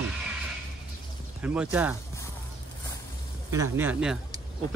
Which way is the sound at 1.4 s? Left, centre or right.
Centre.